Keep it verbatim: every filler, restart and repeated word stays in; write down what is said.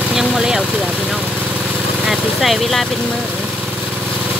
ยังบ่แล้วเถื่อพี่น้อง อาจสิใช้เวลาเป็นมื้อ